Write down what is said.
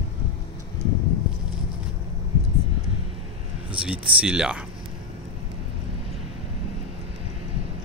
Звідсіля.